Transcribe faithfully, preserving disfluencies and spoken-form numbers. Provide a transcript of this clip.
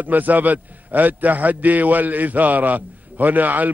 مسافة التحدي والإثارة هنا على.